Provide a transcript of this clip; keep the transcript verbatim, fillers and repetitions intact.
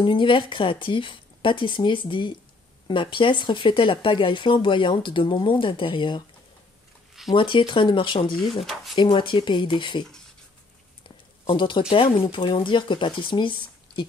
Univers créatif, Patti Smith dit « Ma pièce reflétait la pagaille flamboyante de mon monde intérieur, moitié train de marchandises et moitié pays des fées. » En d'autres termes, nous pourrions dire que Patti Smith y